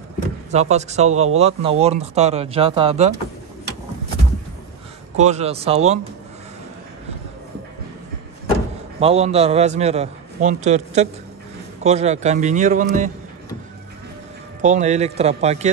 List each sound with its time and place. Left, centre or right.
0.5 s a man's voice: right
5.1 s a man's voice: right
9.0 s a man's voice: centre
14.6 s a man's voice: right